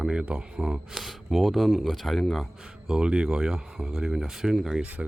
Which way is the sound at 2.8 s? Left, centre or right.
Centre.